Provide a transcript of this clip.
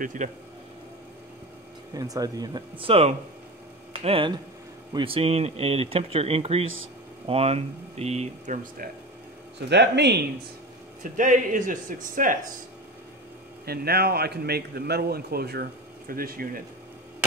Inside the unit. So, and we've seen a temperature increase on the thermostat. So that means today is a success. And now I can make the metal enclosure for this unit.